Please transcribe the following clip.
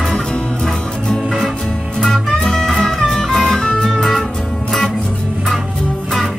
(no speech)